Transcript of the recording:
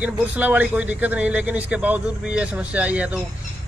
लेकिन बुरसला वाली कोई दिक्कत नहीं, लेकिन इसके बावजूद भी ये समस्या आई है। तो।